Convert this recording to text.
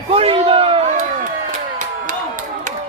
골이다.